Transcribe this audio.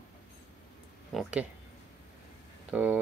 Okay, तो।